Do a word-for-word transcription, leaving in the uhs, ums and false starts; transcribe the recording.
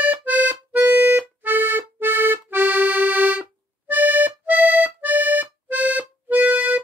(no speech)